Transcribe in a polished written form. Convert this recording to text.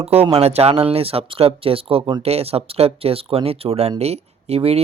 మన ఛానల్ని subscribe చేసుకోకుంటే subscribe చేసుకొని చూడండి. ఈ వీడియో.